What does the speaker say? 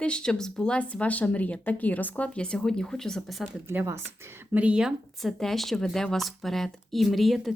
Щоб збулась ваша мрія. Такий розклад я сьогодні хочу записати для вас. Мрія – це те, що веде вас вперед. І мріяти.